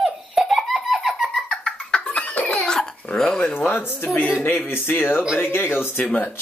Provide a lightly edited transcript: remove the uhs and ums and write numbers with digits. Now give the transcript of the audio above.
Roman wants to be a Navy SEAL, but he giggles too much.